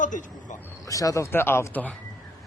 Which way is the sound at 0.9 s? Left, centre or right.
Left.